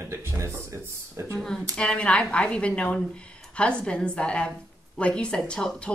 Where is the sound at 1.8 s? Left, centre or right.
Centre.